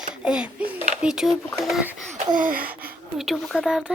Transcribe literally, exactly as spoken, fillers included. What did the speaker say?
Ee, video bu kadar. Ee, video bu kadardı.